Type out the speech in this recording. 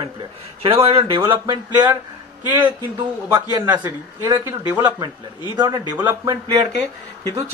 Player. সেরকম একজন development player কে কিন্তু বা কিয়ান নাসেরি, এরা কিন্তু ডেভেলপমেন্ট প্লেয়ার। এই ধরনের ডেভেলপমেন্ট প্লেয়ারকে কিন্তু